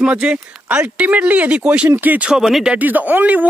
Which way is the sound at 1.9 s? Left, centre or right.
Right.